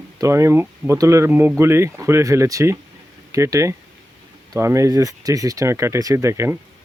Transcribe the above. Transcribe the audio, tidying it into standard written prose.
তো আমি বোতলের মুখগুলি খুলে ফেলেছি কেটে। তো আমি এই যে সিস্টেমে কেটেছি দেখেন।